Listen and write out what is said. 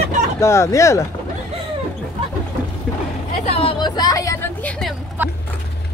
La Daniela. Esa babosada ya no tiene.